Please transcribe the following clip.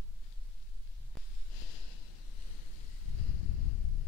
(no speech)